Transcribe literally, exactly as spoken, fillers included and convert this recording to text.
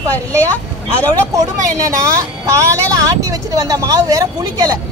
இல்லையா? அதை விட கொடுமை என்னன்னா, காலையில ஆட்டி வச்சுட்டு வந்த மாவு வேற புளிக்கல.